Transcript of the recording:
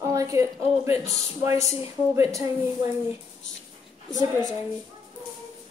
I like it a little bit spicy, a little bit tangy, wangy, zipper zangy.